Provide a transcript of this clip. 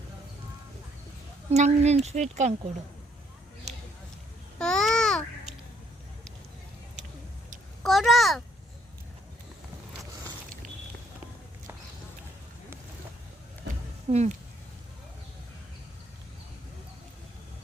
ನಂಗೆ ನಿನ್ನ sweet corn ಕೊಡು. ಕೊಡು. ಹ್ಞೂ.